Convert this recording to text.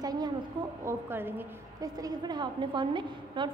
चाहिए, हम उसको ऑफ कर देंगे। तो इस तरीके से हम अपने फ़ोन में नॉट।